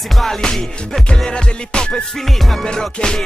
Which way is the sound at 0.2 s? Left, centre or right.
Centre.